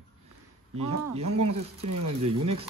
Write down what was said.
이 형광색 string은 이제 요넥스.